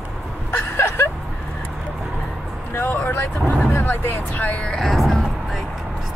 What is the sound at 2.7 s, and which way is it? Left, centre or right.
Speech, left.